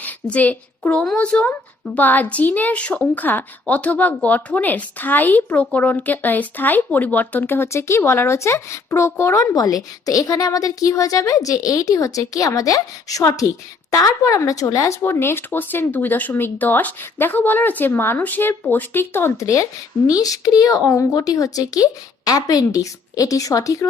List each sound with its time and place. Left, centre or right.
0.0 s a sound: left
1.1 s speech: centre
2.0 s a woman's voice: left
9.4 s a woman's voice: left
15.0 s a woman's voice: left
19.4 s speech: left
20.1 s a woman's voice: left